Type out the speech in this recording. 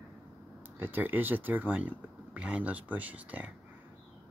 But there is a third one behind those bushes there.